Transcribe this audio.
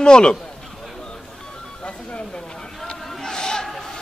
Mü oğlum?